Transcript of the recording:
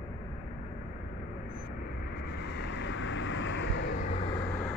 (no speech)